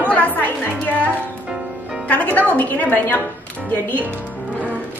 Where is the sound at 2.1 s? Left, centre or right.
Left.